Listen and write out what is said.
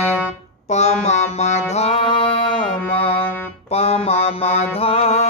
पा मा मा धा मा, पा मा मा धा।